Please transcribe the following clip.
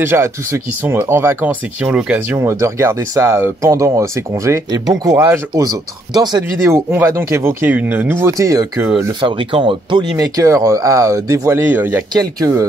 Déjà à tous ceux qui sont en vacances et qui ont l'occasion de regarder ça pendant ces congés, et bon courage aux autres. Dans cette vidéo, on va donc évoquer une nouveauté que le fabricant Polymaker a dévoilée il y a quelques